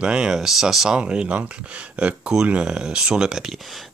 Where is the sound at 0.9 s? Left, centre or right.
Centre.